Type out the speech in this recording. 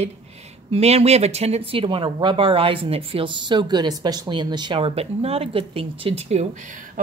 Man, we have a tendency to want to rub our eyes, and it feels so good, especially in the shower, but not a good thing to do.